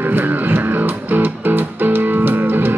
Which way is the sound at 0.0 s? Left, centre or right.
Right.